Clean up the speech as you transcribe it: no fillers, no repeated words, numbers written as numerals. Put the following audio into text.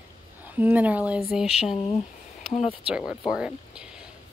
Mineralization. I don't know if that's the right word for it.